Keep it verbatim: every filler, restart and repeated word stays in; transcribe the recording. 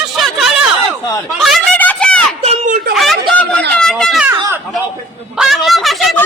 চলো, পারমিট আছে। একদম উল্টো পাল্টা না। বাংলা ভাষায়।